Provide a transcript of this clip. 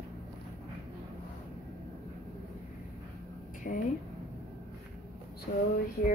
Okay, so here.